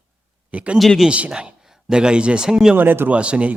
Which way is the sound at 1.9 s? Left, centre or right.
Right.